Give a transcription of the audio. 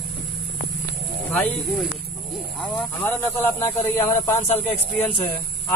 भाई, हमारा नकल आप ना करिए, हमारा 5 साल का एक्सपीरियंस है।